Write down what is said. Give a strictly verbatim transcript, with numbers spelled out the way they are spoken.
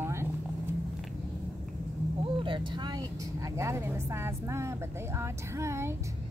Oh, they're tight. I got it in the size nine, but they are tight.